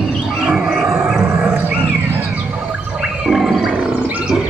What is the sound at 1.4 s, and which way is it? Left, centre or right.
Dog, centre.